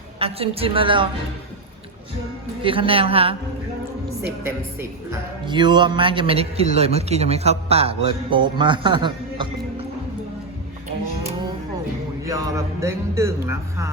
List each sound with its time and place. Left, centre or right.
0.2 s a man's voice: right
2.6 s a man's voice: centre
4.2 s a man's voice: centre
12.2 s speech: centre